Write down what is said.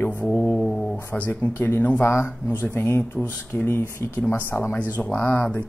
Eu vou fazer com que ele não vá nos eventos, que ele fique numa sala mais isolada e